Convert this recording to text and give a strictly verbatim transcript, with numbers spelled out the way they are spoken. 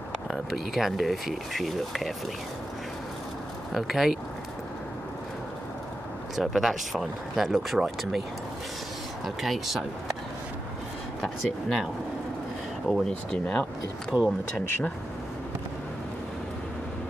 Uh, but you can do if you, if you look carefully. Okay, so but that's fine, that looks right to me. Okay, so that's it. Now all we need to do now is pull on the tensioner.